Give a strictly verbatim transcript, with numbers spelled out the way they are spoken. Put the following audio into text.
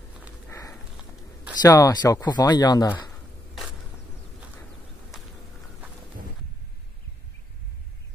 像小库房一样的。